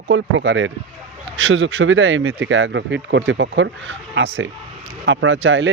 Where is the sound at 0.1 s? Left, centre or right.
Right.